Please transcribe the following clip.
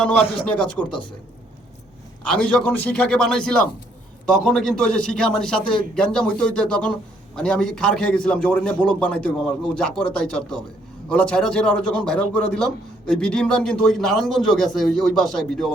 Artist নিয়ে কাজ করতেছে। আমি যখন শিখাকে বানাইছিলাম তখনও কিন্তু ওই যে শিখা মানে সাথে গ্যাঞ্জাম হইতে হইতে তখন মানে আমি খার খেয়ে গেছিলাম যে ওরে নিয়ে ব্লগ বানাইতে হবে আমার, ও যা করে তাই ছাড়তে হবে। ওলা ছাইরা ছেড়ে আরো যখন ভাইরাল করে দিলাম, ওই বিডি ইমরান কিন্তু ওই নারায়ণগঞ্জও গেছে ওই বাসায় ভিডিও।